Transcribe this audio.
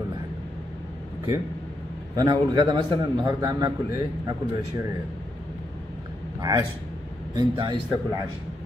ولا حاجة. Okay، فأنا هقول غدا مثلا النهارده يا عم هاكل إيه؟ هاكل ب 20 ريال. عشاء، انت عايز تاكل عشاء.